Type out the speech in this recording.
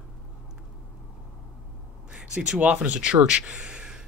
See, too often as a church,